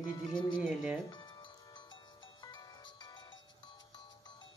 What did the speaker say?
Bir dilimleyelim.